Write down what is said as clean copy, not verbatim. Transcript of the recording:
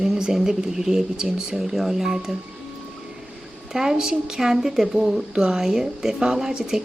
Suyun üzerinde bile yürüyebileceğini söylüyorlardı. Dervişin kendi de bu duayı defalarca.